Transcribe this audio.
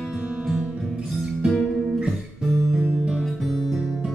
(no speech)